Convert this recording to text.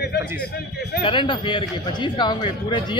25। Current affair के 25 का होंगे पूरे।